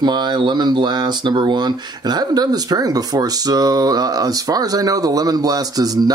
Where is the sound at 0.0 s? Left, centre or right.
Right.